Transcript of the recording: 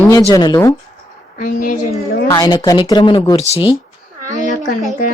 అన్యజనులు అన్యజనులు ఆయన కనికరమును గూర్చి ఆయన కనికరమును.